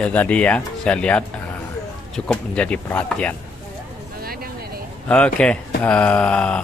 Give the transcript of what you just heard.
Ya tadi ya, saya lihat cukup menjadi perhatian. Oke.